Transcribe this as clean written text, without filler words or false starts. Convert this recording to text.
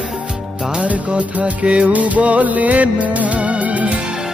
তার কথা কেউ বলে না।